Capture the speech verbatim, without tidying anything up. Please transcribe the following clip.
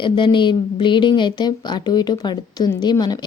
దాన్ని బ్లీడింగ్ అయితే అటు ఇటు పడుతుంది. మనం.